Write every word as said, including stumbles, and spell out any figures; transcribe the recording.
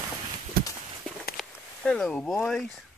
Hello, boys.